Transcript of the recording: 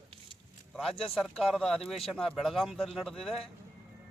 ರಾಜ್ಯ ಸರ್ಕಾರದ ಅಧಿವೇಶನ ಬೆಳಗಾಂದಲ್ಲಿ ನಡೆದಿದೆ.